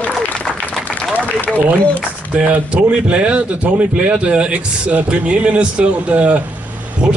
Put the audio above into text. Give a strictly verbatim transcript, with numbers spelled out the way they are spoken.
Und der Tony Blair, der Tony Blair, der Ex-Premierminister und der